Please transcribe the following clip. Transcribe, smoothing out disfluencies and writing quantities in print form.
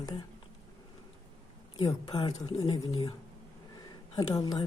Yok pardon, öne biniyor. Hadi Allah.